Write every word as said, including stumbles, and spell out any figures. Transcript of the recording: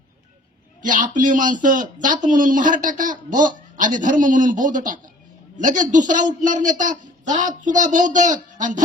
की आपली माणसं जात म्हणून महार टाका ब आणि धर्म म्हणून बौद्ध टाका. लगेच दुसरा उठणार नेता, जात सुद्धा बौद्ध आणि.